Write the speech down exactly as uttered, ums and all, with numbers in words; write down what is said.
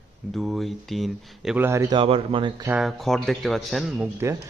দুই, তিন, এগুলো হাঁড়িতে আবার মানে খড় দেখতে পাচ্ছেন মুখ দিয়ে।